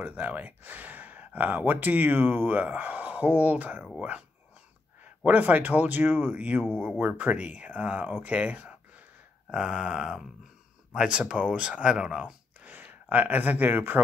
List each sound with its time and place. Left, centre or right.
0.0 s speech: right
5.2 s speech: right
12.6 s speech: right